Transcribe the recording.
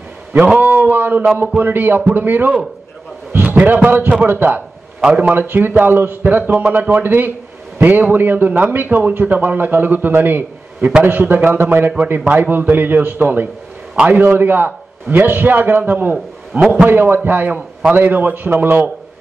యెహోవాను నమ్ముకొనుడి, అప్పుడు మీరు స్థిరపరచబడతారు. కాబట్టి మన జీవితాల్లో స్థిరత్వం అన్నటువంటిది దేవుని యందు నమ్మిక ఉంచుట వలన కలుగుతుందని ఈ పరిశుద్ధ గ్రంథమైనటువంటి బైబిల్ తెలియజేస్తోంది. ఐదవదిగా యెషయా గ్రంథము 30వ అధ్యాయం 15వ వచనంలో.